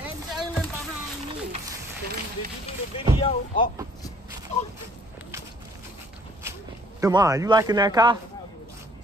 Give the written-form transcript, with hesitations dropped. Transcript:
And Jalen behind me. Did you do the video? Oh. Demond, you liking that car?